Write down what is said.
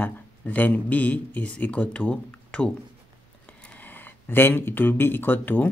Then b is equal to 2. Then it will be equal to.